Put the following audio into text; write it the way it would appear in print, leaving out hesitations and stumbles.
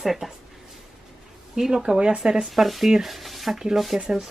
Setas. Y lo que voy a hacer es partir aquí lo que es el